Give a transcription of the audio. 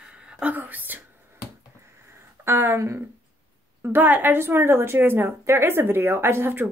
A ghost. But I just wanted to let you guys know there is a video. I just have to